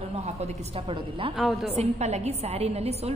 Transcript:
ಹಾಕೋದಕ್ಕೆ ಇಷ್ಟಪಡೋದಿಲ್ಲ. ಸಿಂಪಲ್ ಆಗಿ ಸ್ಯಾರಿನಲ್ಲಿ ಸ್ವಲ್ಪ.